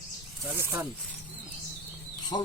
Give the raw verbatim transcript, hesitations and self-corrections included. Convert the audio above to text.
Rajasthan.